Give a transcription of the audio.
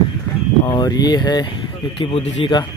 और ये है जो कि बुद्ध जी का।